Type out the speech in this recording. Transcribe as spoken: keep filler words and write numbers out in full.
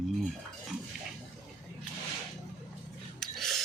ม